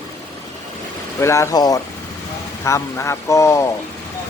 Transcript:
เวลาถอด ทำนะครับก็